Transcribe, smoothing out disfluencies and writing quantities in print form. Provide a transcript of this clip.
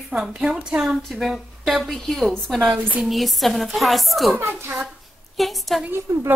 From Campbelltown to Beverly Hills when I was in year 7 of high school. Yes, darling, you can blow.